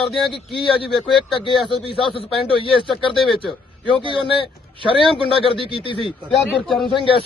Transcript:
کردے آ کہ کی آ جی۔ ویکھو، اک اگے ایس ایس پی صاحب سسپینڈ ہوئی ہے اس چکر دے وچ، کیونکہ اوہنے سرعام غنڈہ گردی کیتی سی۔ تے آ گرچرن سنگھ۔